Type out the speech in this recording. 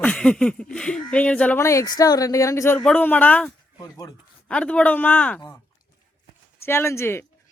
இவங்க சொல்ல போனால் எக்ஸ்ட்ரா ஒரு 2 கரண்டி சோறு போடுவோமாடா? போடு போடு. அடுத்து போடுவோமா? சேலஞ்சு.